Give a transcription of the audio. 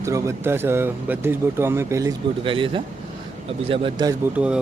મિત્રો, બધી જ બોટો અમે પહેલી જ બોટ ગાલીએ છે. બીજા બધા જ બોટો.